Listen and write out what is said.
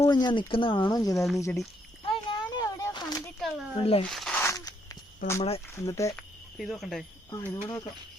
ഞാൻ നിൽക്കുന്ന കാണുകയും ചെയ്തായിരുന്നു ഈ ചെടി. അല്ലേ? അപ്പൊ നമ്മുടെ ഇന്നത്തെ ഇത് നോക്കണ്ടേ? ആ, ഇതുകൂടെ നോക്കാം.